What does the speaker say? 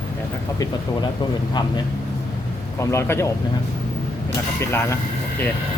แต่ถ้าเขาปิดประตูแล้วตัวอื่นทำเนี่ย ความร้อนก็จะอบนะครับ เวลาเขาปิดร้านแล้วโอเค